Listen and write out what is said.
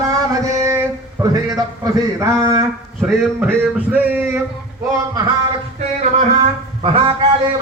ప్రసీద ప్రసీద శ్రీం హ్రీం శ్రీం ఓం మహాలక్ష్మీ నమః. మహాకాళీ.